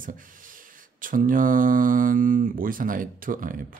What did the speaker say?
그래서 천연 모이사나이트.